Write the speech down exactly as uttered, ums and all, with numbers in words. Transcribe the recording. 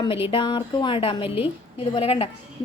വാടാമല്ലി, ഡാർക്ക് വാടാമല്ലി ഇതുപോലെ കണ്ട.